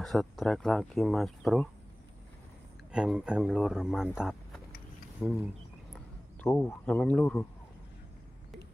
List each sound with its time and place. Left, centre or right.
0.0 s speech: centre
2.9 s speech: centre
5.2 s speech: centre